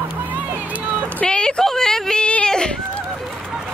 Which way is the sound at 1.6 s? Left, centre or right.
Centre.